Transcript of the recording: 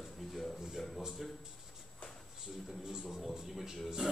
Media agnostic, so you can use them on images.